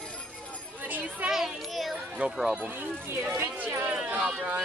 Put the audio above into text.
What do you say? Thank you. No problem. Thank you. Good job.